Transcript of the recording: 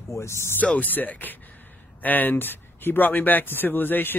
Was so sick. And he brought me back to civilization.